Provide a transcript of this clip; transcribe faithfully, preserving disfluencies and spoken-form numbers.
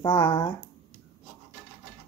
Five.